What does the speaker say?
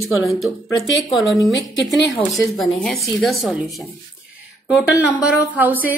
Colony. तो प्रत्येक colony में कितने हाउसेस बने हैं? See the solution. Total number of houses.